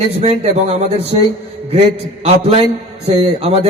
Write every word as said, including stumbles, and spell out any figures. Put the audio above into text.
Management এবং আমাদের সেই গ্রেট আপলাইন, সেই আমাদের।